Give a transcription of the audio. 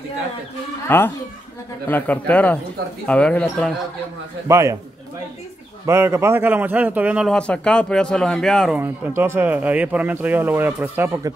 ¿Ah? En la cartera. A ver si la traen. Vaya. Vaya, lo que pasa es que la muchacha todavía no los ha sacado, pero ya se los enviaron. Entonces ahí para mientras yo se los voy a prestar porque